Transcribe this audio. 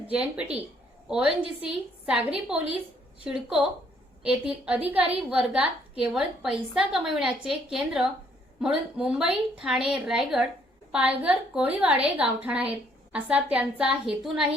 JNPT, ONGC, सागरी police, CIDCO येथील अधिकारी वर्गात केवळ पैसा कमविण्याचे केंद्र म्हणून मुंबई, ठाणे, रायगड, पालघर, कोळीवाडे गावठाण आहेत असा त्यांचा हेतू नाही.